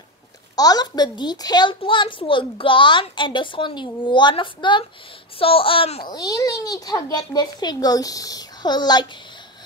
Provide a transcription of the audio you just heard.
All of the detailed ones were gone, and there's only one of them. So really need to get this figure like.